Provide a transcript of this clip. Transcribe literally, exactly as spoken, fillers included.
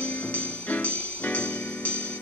(no speech)